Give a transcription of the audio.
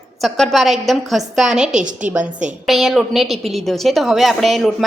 શક્કરપારા એકદમ ખસ્તા અને ટેસ્ટી બનશે. આપણે અહીંયા લોટને ટીપી લીધો છે, તો હવે આપણે લોટમાં